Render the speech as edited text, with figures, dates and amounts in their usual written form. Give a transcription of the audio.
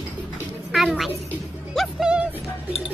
Arm wise. Yes, please.